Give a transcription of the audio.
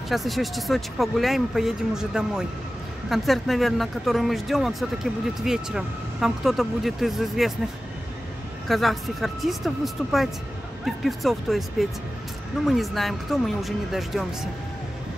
Сейчас еще с часочек погуляем и поедем уже домой. Концерт, наверное, который мы ждем, он все-таки будет вечером. Там кто-то будет из известных казахских артистов выступать, певцов, то есть петь. Но мы не знаем, кто, мы уже не дождемся.